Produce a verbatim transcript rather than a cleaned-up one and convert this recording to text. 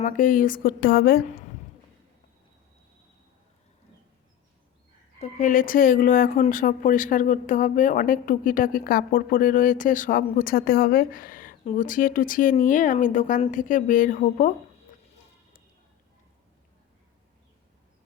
আমাকেই ইউজ করতে হবে। তো ফেলেছে, এগুলো এখন সব পরিষ্কার করতে হবে। অনেক টুকিটাকি কাপড় পরে রয়েছে, সব গুছাতে হবে। গুছিয়ে টুছিয়ে নিয়ে আমি দোকান থেকে বের হব।